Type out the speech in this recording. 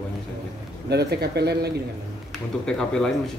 Saja. Udah ada TKP lain lagi dengan? Untuk TKP lain masih.